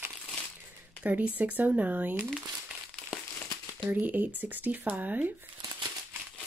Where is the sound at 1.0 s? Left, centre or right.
Right.